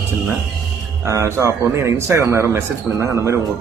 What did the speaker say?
வச்சிருந்தேன். ஸோ அப்போ வந்து எனக்கு இன்ஸ்டாகிராமில் யாரும் மெசேஜ் பண்ணியிருந்தாங்க, அந்த மாதிரி உங்கள்